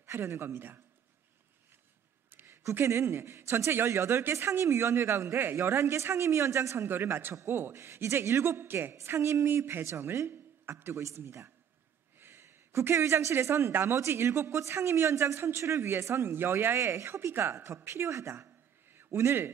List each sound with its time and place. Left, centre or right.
0.0 s speech: right
2.3 s a sound: right
2.7 s speech: right
6.9 s a man's voice: right
11.0 s a woman's voice: right
12.2 s a sound: right
13.7 s a man's voice: right
13.9 s speech: right
18.1 s a woman's voice: right